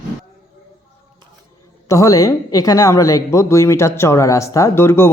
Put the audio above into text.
তাহলে এখানে আমরা লিখব 2 মিটার চওড়া রাস্তা, দৈর্ঘ্য।